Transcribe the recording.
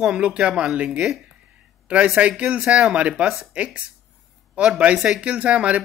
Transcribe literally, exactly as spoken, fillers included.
हम लोग क्या मान लेंगे, ट्राइसाइकिल्स हैं हमारे पास एक्स और बाईसाइकिल्स हैं हमारे।